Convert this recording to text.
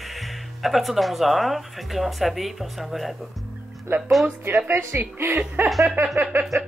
À partir de 11h. Fait que là, on s'habille puis on s'en va là-bas. La pause qui rafraîchit.